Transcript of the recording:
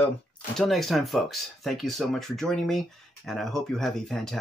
So until next time, folks, thank you so much for joining me, and I hope you have a fantastic